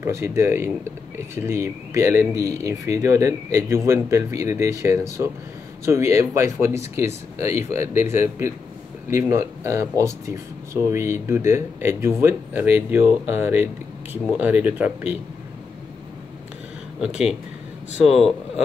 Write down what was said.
Procedure in actually PLND inferior than adjuvant pelvic irradiation. So we advise for this case, if there is a lymph node positive, so we do the adjuvant radiotherapy. Okay, so.